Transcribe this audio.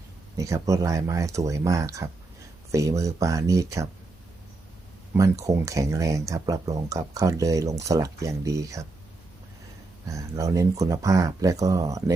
นี่ครับลวดลายไม้สวยมากครับ ฝีมือปานีตครับ มั่นคงแข็งแรงครับ รับรองครับเข้าเดยลงสลักอย่างดีครับ เราเน้นคุณภาพและก็เน้น